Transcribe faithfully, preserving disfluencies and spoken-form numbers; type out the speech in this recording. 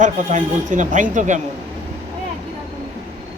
কথা আমি বলছি না, ভাঙতো কেমন? ওই একই রকমই।